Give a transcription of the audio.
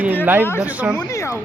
Live દર્શન.